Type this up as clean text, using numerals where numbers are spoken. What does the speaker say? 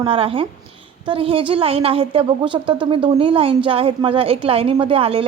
होणार आहे. तर हे जी लाईन आहेत त्या बघू शकता तुम्ही, दोन्ही लाईन ज्या आहेत माझ्या एक लाईनीमध्ये आलेल्या.